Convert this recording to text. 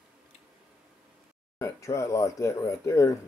All right, try it like that right there.